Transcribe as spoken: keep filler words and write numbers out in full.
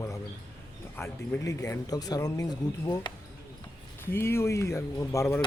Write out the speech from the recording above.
হবে না। Ultimately Gangtok surroundings ঘুরবো কি ওই বারবার।